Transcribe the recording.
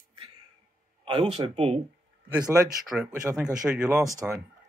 I also bought this LED strip, which I think I showed you last time.